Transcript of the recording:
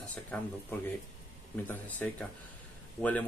Está secando, porque mientras se seca huele.